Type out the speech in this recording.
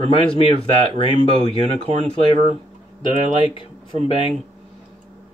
Reminds me of that rainbow unicorn flavor that I like from Bang.